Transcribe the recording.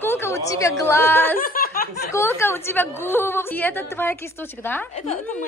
Сколько у тебя глаз, сколько у тебя губ. И это твоя кисточка, да? Это.